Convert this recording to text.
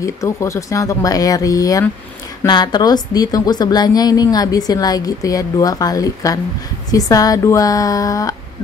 Gitu, khususnya untuk Mbak Erin. Nah, terus di tungku sebelahnya ini ngabisin lagi tuh ya, dua kali kan, sisa dua.